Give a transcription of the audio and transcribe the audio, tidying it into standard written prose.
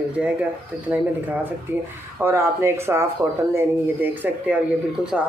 मिल जाएगा। तो इतना ही मैं दिखा सकती हूँ। और आपने एक साफ़ कॉटन लेनी है, ये देख सकते हैं, और ये बिल्कुल साफ़।